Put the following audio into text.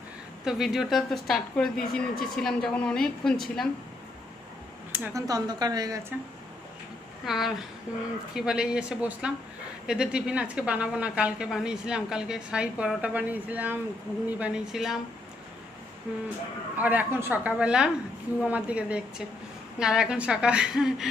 তো ভিডিওটা তো স্টার্ট করে দিয়েছি, নিচে ছিলাম যখন অনেকক্ষণ ছিলাম, এখন তো অন্ধকার হয়ে গেছে। আর কী বলে, এই এসে বসলাম। এদের টিফিন আজকে বানাবো না, কালকে বানিয়েছিলাম। কালকে শাহি পরোটা বানিয়েছিলাম, ঘুগনি বানিয়েছিলাম। আর এখন সকালবেলা কিউ আমার দিকে দেখছে। আর এখন সকাল।